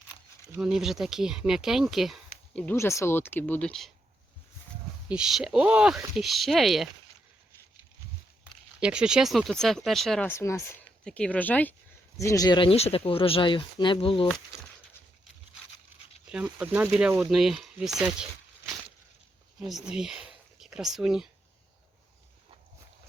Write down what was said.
Вони вже такі м'якенькі і дуже солодкі будуть. І ще, ох, і ще є. Якщо чесно, то це перший раз у нас такий врожай з інжир. Раніше такого врожаю не було. Прям одна біля одної висять. Ось дві такі красуні.